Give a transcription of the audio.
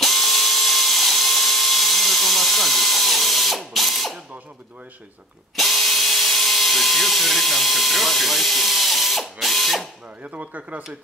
Ну, это у нас штангель попал раздолбанный, то есть это должно быть 2,6 заклепка. То есть ее сверлить нам что, трешкой? 2,7. 2,7? Да, это вот как раз эти.